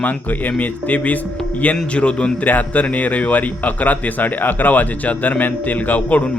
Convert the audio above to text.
MH 23 N 0273ने रविवारी 11 ते 11:30 वाजेच्या दरम्यान तेलगावकडून.